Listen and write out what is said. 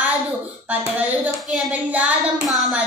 పతకలు తొక్కిన పెళ్ళాదమ్మ.